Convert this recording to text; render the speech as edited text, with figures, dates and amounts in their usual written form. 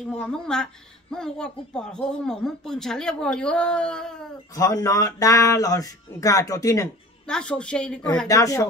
Mò mong mà mong qua cú bỏ hồ mò mong bưng trả liệp vào yo. Khó nó đa là gà cho tin này. Đa số xe đi có đa số.